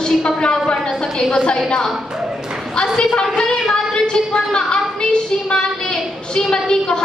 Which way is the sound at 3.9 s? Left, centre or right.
Centre.